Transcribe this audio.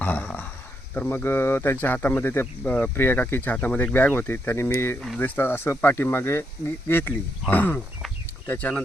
तर मग त्यांच्या हातामध्ये, त्या प्रिया काकीच्या हातामध्ये एक बॅग होती. त्यांनी मी जसं असं पाठीमागे घेतली. त्याच्यानंतर.